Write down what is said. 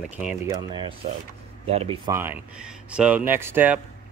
The candy on there, so that'll be fine. So next step,